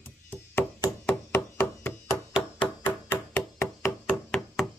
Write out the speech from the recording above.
(no speech)